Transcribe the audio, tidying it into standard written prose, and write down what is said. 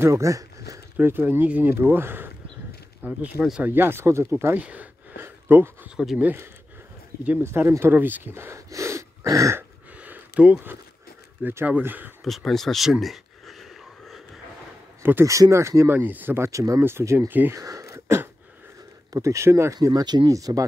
Drogę, której tutaj nigdy nie było. Ale proszę Państwa, ja schodzę tutaj. Tu schodzimy. Idziemy starym torowiskiem. Tu leciały, proszę Państwa, szyny. Po tych szynach nie ma nic. Zobaczcie, mamy studzienki. Po tych szynach nie macie nic. Zobaczcie.